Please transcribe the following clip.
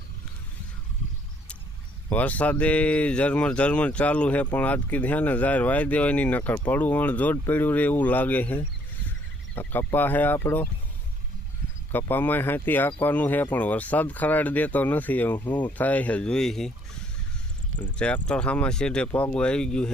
વરસાદે ઝરમર ઝરમર ચાલુ છે, પણ આજ કીધે ને જાહેર વાય દેવાની, નકર પડું વણ જોડ પડ્યું રે એવું લાગે છે. આ કપા છે આપણો, કપામાં હાથી હાંકવાનું છે, પણ વરસાદ ખરાડ દેતો નથી. એવું શું થાય છે જોઈ છે. ટ્રેક્ટર સામે શેઢે પગું આવી ગયું છે.